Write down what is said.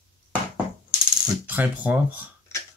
Truc très propre.